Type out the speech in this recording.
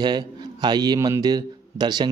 है। आइए मंदिर दर्शन।